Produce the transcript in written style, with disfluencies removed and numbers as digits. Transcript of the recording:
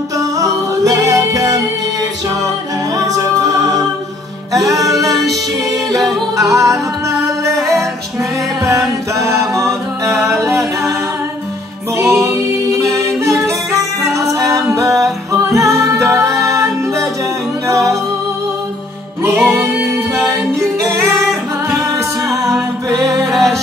A lelkem és a helyzetem, ellenségek állnak mellém, s népem támad ellenem. Mondd, mennyit ér az ember, ha bűntelen, de gyenge. Mondd, mennyit ér, ha készül véres.